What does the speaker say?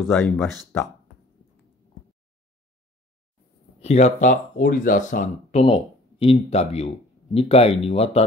ございました。平田オリザさんとのインタビュー2回にわた